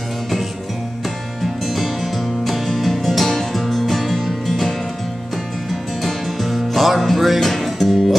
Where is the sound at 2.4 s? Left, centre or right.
Centre.